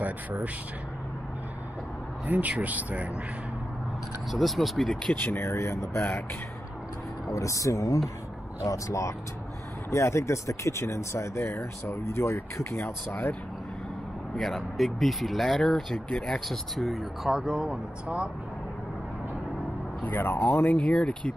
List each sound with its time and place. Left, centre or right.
0.0 s speech: right
2.2 s speech: right
4.3 s speech: centre
5.1 s speech: left
5.5 s speech: left
7.3 s speech: left
14.3 s speech: centre
16.1 s speech: centre
16.3 s speech: centre
18.0 s speech: centre
20.0 s speech: left